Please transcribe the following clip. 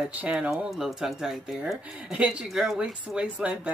Channel. Little tongue tied there. It's your girl Wicks Wasteland.